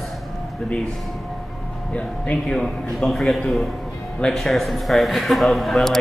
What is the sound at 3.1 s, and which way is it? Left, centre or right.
Speech, centre.